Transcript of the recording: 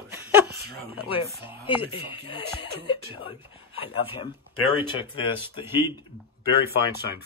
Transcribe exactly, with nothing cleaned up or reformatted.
Throw Wait, he's, I love him. Barry took this. He Barry Feinstein.